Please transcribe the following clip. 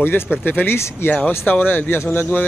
Hoy desperté feliz y a esta hora del día son las 9.